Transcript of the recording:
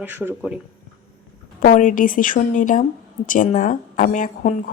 শুরু করি। পরে ডিসিশন নিলাম যে না, আমি এখন।